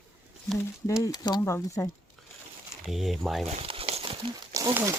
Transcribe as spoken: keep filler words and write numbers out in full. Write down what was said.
ได้ได้สองดอกอยู่ใส่ นี่ไม้มัน โอ้โห